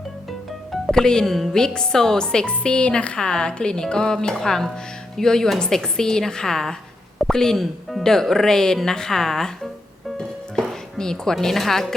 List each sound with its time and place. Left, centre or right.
0.9 s speech: centre
10.2 s music: centre